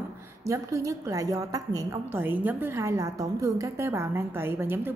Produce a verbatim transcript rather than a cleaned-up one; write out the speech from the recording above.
Nhóm thứ nhất là do tắc nghẽn ống tụy, nhóm thứ hai là tổn thương các tế bào nang tụy và nhóm thứ.